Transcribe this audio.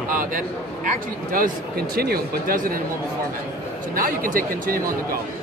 That actually does Continuum, but does it in a mobile format. So now you can take Continuum on the go.